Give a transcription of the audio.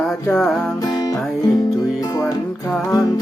จางไอจุยควันค้าง